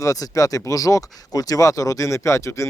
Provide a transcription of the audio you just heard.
25 плужок, культиватор 1,5, 1.